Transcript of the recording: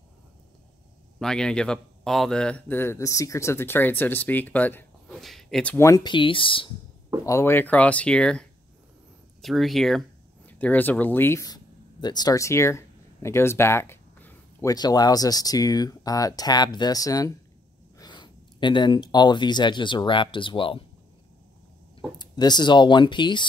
I'm not going to give up all the secrets of the trade, so to speak, but it's one piece all the way across here, through here. There is a relief that starts here and it goes back, which allows us to tab this in. And then all of these edges are wrapped as well. This is all one piece.